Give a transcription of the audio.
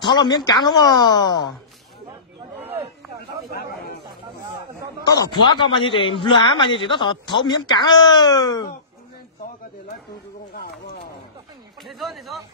Thov los miv kaav los mas. Tab tom phuav ko mas nws tseem nplog mas nws tseem tab tom thov miv kaav.